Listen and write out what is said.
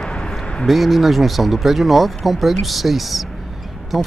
Bem ali na junção do prédio 9 com o prédio 6. Então